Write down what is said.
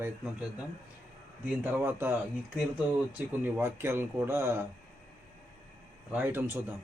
ప్రయత్నం చేద్దాం. దీని తర్వాత ఈ క్రియలతో వచ్చే కొన్ని వాక్యాలను కూడా రాయటం చూద్దాం.